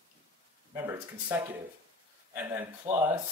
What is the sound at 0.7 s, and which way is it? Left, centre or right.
Speech, centre.